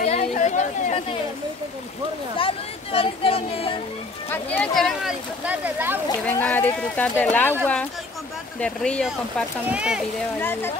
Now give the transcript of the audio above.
Aquí que vengan a disfrutar del agua. Que vengan a disfrutar del agua, del río, compartan nuestro video allí.